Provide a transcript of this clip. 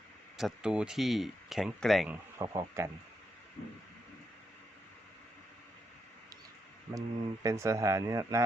ศัตรูที่แข็งแกร่งพอๆกัน มันเป็นสถานะ